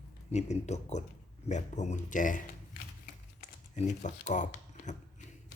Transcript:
นี่เป็นตัวกดแบบพวงกุญแจ อันนี้ประกอบครับ